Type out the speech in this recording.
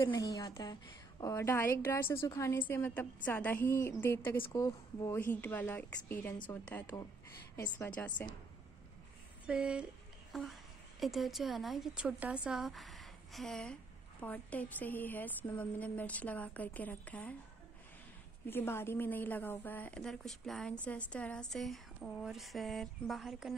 नहीं आता है। और डायरेक्ट ड्रायर से सुखाने से मतलब ज़्यादा ही देर तक इसको वो हीट वाला एक्सपीरियंस होता है, तो इस वजह से। फिर इधर जो है ना ये छोटा सा है पॉट टाइप से ही है, इसमें मम्मी ने मिर्च लगा करके रखा है क्योंकि बारी में नहीं लगा हुआ है। इधर कुछ प्लांट्स है इस तरह से। और फिर बाहर का।